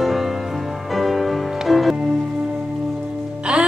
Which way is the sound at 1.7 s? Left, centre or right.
Centre.